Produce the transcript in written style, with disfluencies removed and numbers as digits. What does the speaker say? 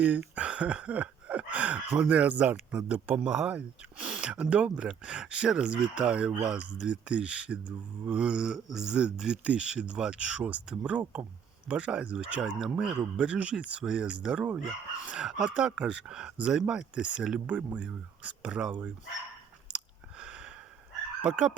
Вони азартно допомагають. Добре, ще раз вітаю вас з 2026 роком. Бажаю, звичайно, миру, бережіть своє здоров'я, а також займайтеся любимою справою. Пока.